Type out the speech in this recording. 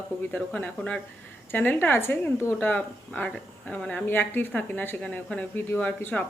কবিতার ওখানে এখন আর চ্যানেলটা আছে, কিন্তু ওটা আর মানে আমি অ্যাক্টিভ থাকি না সেখানে, ওখানে ভিডিও আর কিছু।